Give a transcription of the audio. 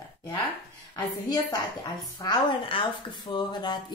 Ja? Also hier seid ihr als Frauen aufgefordert.